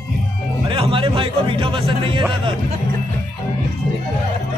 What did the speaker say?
अरे हमारे भाई को मीठा पसंद नहीं है ज्यादा।